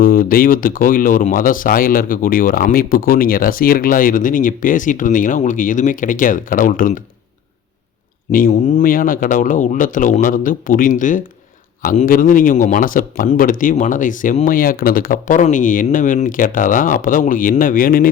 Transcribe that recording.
தெய்வத்துக்கோ இல்லை ஒரு மத சாயலில் இருக்கக்கூடிய ஒரு அமைப்புக்கோ நீங்கள் ரசிகர்களாக இருந்து நீங்கள் பேசிகிட்டு இருந்தீங்கன்னா உங்களுக்கு எதுவுமே கிடைக்காது கடவுள்கிட்டருந்து. நீங்கள் உண்மையான கடவுளை உள்ளத்தில் உணர்ந்து புரிந்து அங்கேருந்து நீங்கள் உங்கள் மனசை பண்படுத்தி மனதை செம்மையாக்குனதுக்கப்புறம் நீங்கள் என்ன வேணும்னு கேட்டால் தான் அப்போ தான் உங்களுக்கு என்ன வேணும்னே.